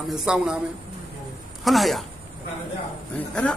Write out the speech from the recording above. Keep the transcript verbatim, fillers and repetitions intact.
မယ်စောင်းလာမယ်ဟုတ်လား။ရအဲ့ဒါ။